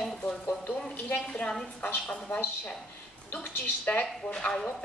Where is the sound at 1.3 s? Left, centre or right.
Centre.